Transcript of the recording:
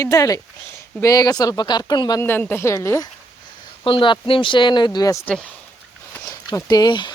ಇದ್ದಾಳೆ, ಬೇಗ ಸ್ವಲ್ಪ ಕರ್ಕೊಂಡು ಬಂದೆ ಅಂತ ಹೇಳಿ. ಒಂದು 10 ನಿಮಿಷ ಏನೋ ಇದ್ವಿ ಅಷ್ಟೇ. ಮತ್ತು.